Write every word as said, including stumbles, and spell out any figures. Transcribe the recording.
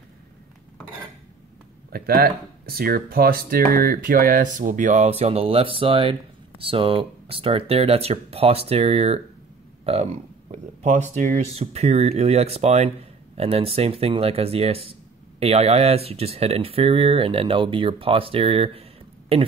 Like that. So your posterior P I S will be obviously on the left side. So start there. That's your posterior, um, posterior superior iliac spine. And then same thing like as the S A I I S, you just head inferior, and then that will be your posterior.